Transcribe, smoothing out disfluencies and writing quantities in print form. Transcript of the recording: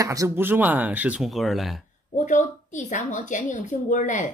价值50万是从何而来？我找第三方鉴定评估而来的。